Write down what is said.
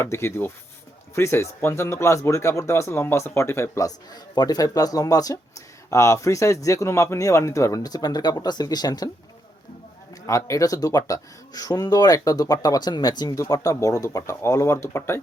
দেখিয়ে দিব। Free size 55 plus বডির কাপড় দেওয়া আছে, লম্বা আছে 45 প্লাস, 45 প্লাস লম্বা আছে। ফ্রি সাইজ যে কোনো মাপে নিয়ে বানিয়ে নিতে পারবেন। এটা হচ্ছে প্যান্টের কাপড়টা সিল্কি শ্যান্টেন। আর এটা হচ্ছে দুপাট্টা, সুন্দর একটা দুপাট্টা পাচ্ছেন, ম্যাচিং দুপাট্টা, বড় দুপাট্টা, অল ওভার দুপাট্টায়।